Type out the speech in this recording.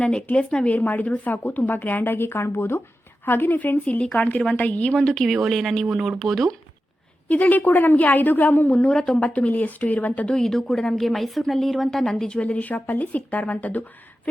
ನೆಕ್ಲೆಸ್ನ wear ಮಾಡಿದ್ರು ಸಾಕು, ತುಂಬ ಗ್ರ್ಯಾಂಡಾಗಿ ಕಾಣ್ಬೋದು. ಹಾಗೆಯೇ ಫ್ರೆಂಡ್ಸ್, ಇಲ್ಲಿ ಕಾಣ್ತಿರುವಂಥ ಈ ಒಂದು ಕಿವಿ ಓಲೆನ ನೀವು ನೋಡ್ಬೋದು. ಇದರಲ್ಲಿ ಕೂಡ ನಮಗೆ 5 ಗ್ರಾಮು 390 ಮಿಲಿಯಷ್ಟು ಇರುವಂಥದ್ದು. ಇದು ಕೂಡ ನಮಗೆ ಮೈಸೂರಿನಲ್ಲಿ ಇರುವಂಥ ನಂದಿ ಜ್ಯುವೆಲರಿ ಶಾಪಲ್ಲಿ ಸಿಗ್ತಾ ಇರುವಂಥದ್ದು.